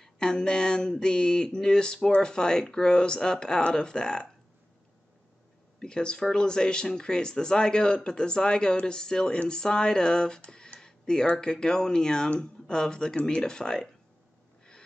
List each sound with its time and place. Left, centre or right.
0.0 s speech: centre
5.8 s speech: centre